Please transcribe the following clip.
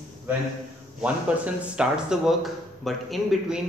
When one person starts the work, but in between